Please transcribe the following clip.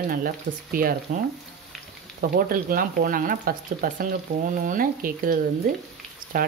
நல்லா கிறிஸ்பியாக இருக்கும். இப்போ ஹோட்டலுக்கெலாம் போனாங்கன்னா ஃபஸ்ட்டு பசங்க போகணுன்னு கேட்குறது வந்து.